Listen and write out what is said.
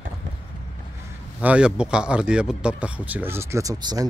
ها هي بقعة أرضية بالضبط اخوتي العزاز، 93.